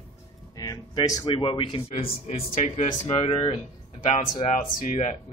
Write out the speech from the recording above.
And basically what we can do is take this motor and balance it out, see that